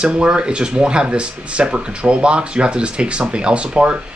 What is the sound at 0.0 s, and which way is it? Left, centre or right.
Speech, right.